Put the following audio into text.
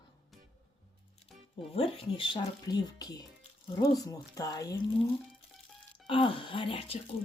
Верхній шар плівки розмотаємо, а гаряча.